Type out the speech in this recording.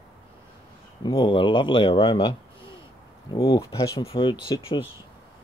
Oh, a lovely aroma. Oh, passion fruit, citrus.